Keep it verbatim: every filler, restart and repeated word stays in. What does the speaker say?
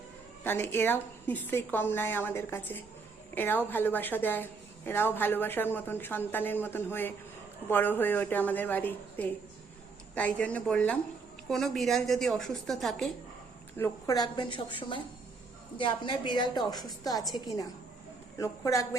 তাহলে এরাও নিশ্চয়ই কম নয় আমাদের কাছে। এরাও ভালোবাসা দেয়, এরাও ভালোবাসার মতন সন্তানের মতন হয়ে বড় হয়ে ওঠে আমাদের বাড়িতে। তাই জন্য বললাম, কোনো বিড়াল যদি অসুস্থ থাকে লক্ষ্য রাখবেন সবসময় যে আপনার বিড়ালটা অসুস্থ আছে কি না, লক্ষ্য রাখবেন।